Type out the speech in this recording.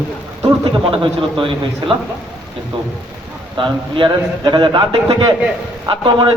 দূর থেকে মনে হয়েছিল তৈরি হয়েছিল, কিন্তু দারুণ ক্লিয়ারেন্স। দেখা যায় ডান দিক থেকে আক্রমণের।